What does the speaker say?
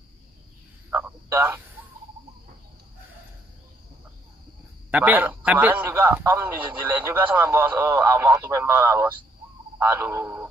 Nah, udah. Tapi Kemarin juga Om dijelek juga sama bos. Oh, abang tuh memang lah bos. Aduh.